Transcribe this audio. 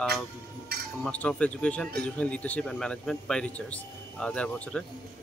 Master of Education, Education Leadership and Management by Research, 1.5 বছরের।